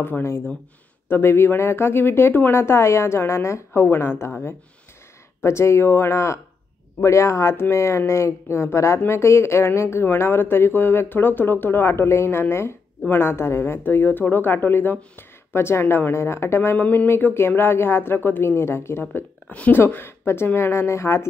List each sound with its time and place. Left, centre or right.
0.0 s speech: left
5.4 s speech: left
16.7 s speech: left
19.5 s speech: left
19.9 s speech: left